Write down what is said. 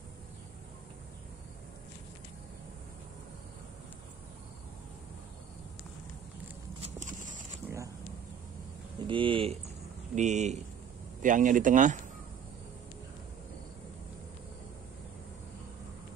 Ya. Jadi di tiangnya di tengah.